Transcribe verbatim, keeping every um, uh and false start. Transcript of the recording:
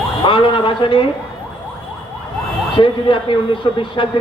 মাওলানা ভাসানী, সে যদি আপনি উনিশশো বিশ সাল থেকে।